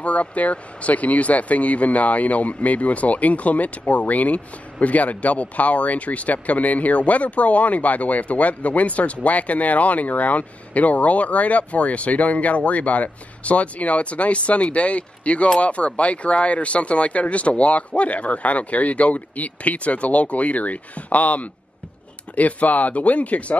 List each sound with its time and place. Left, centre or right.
0.0 s speech: left